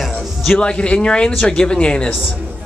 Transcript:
Do you like it in your anus or give it in your anus?